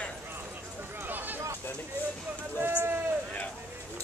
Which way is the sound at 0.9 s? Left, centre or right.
Right.